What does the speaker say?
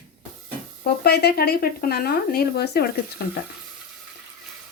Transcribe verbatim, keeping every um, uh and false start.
పప్పు అయితే కడిగి పెట్టుకున్నాను, నీళ్ళు పోసి ఉడికించుకుంటా.